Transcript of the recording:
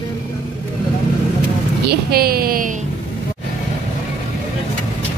Yehey!